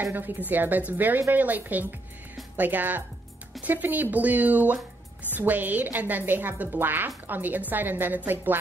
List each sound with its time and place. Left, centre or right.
0.0 s speech: right